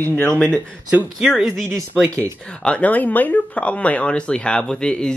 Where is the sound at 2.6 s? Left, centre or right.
Left.